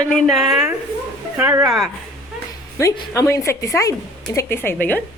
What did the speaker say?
Nina Hara. Uy, amoy insecticide. Insecticide ba yun?